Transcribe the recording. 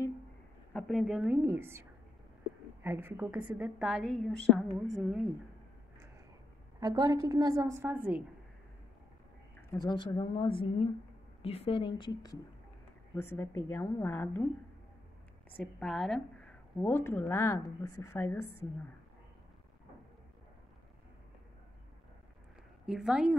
aprendeu no início. Aí ele ficou com esse detalhe aí, um charmosinho aí. Agora, o que que nós vamos fazer? Nós vamos fazer um nozinho diferente aqui. Você vai pegar um lado, separa, o outro lado você faz assim, ó. E vai.